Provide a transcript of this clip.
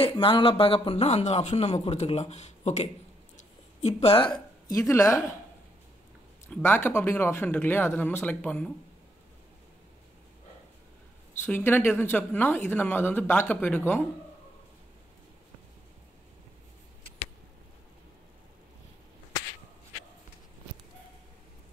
மேனுவலாக பேக்கப் பண்ணால் அந்த ஆப்ஷன் நம்ம கொடுத்துக்கலாம். ஓகே, இப்போ இதில் பேக்கப் அப்படிங்கிற ஆப்ஷன் இருக்கு இல்லையா, அதை நம்ம செலக்ட் பண்ணணும். ஸோ இன்டர்நெட் இருந்துச்சு அப்படின்னா இது நம்ம அதை வந்து பேக்கப் எடுக்கும்.